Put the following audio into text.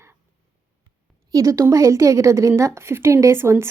ಇದು ತುಂಬ ಹೆಲ್ತಿಯಾಗಿರೋದ್ರಿಂದ 15 days once.